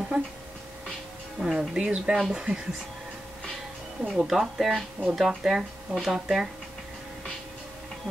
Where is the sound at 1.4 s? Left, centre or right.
Centre.